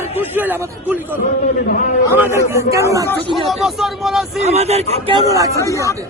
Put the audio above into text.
খুশি হলে আমাদের গুলি করো। আমাদেরকে কেন রাখছো দুনিয়াতে? আমাদেরকে কেন রাখছো দুনিয়াতে?